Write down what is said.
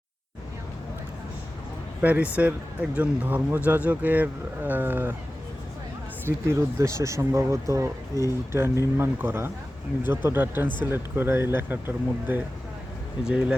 প্যারিসের একজন ধর্মযাজকের স্মৃতির উদ্দেশ্যে সম্ভবত এইটা নির্মাণ করা। আমি যতটা ট্রান্সলেট করে এই লেখাটার মধ্যে, এই যে এই।